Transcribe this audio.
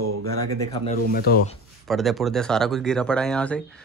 तो घर आके देखा अपने रूम में तो पर्दे पुर्दे सारा कुछ गिरा पड़ा है यहाँ से।